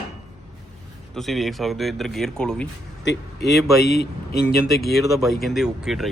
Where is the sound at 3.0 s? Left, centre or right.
Left.